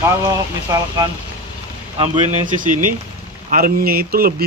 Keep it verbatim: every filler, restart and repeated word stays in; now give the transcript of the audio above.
Kalau misalkan Amboinensis ini arminya itu lebih